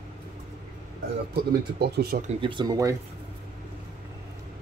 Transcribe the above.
And I've put them into bottles so I can give some away.